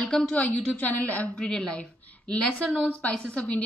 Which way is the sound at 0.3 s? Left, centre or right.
Left.